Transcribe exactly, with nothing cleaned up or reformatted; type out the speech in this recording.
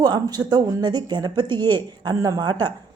అంశతో ఉన్నది గణపతియే అన్నమాట.